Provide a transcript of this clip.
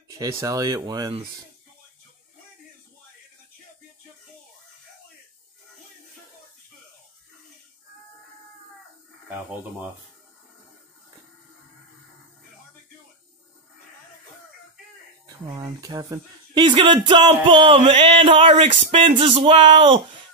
Chase Elliott wins. I'll hold him off. Come on, Kevin. He's going to dump him! And Harvick spins as well!